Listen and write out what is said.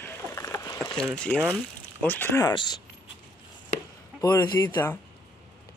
Atención. ¡Ostras! Pobrecita.